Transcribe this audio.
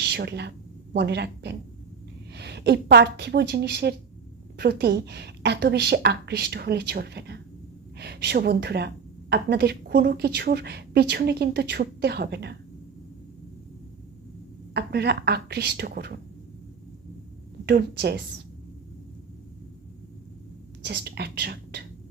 ঈশ্বর লাভ। মনে রাখবেন, এই পার্থিব জিনিসের প্রতি এত বেশি আকৃষ্ট হলে চলবে না। সো বন্ধুরা, আপনাদের কোনো কিছুর পিছনে কিন্তু ছুটতে হবে না, আপনারা আকৃষ্ট করুন। Don't chase, just attract.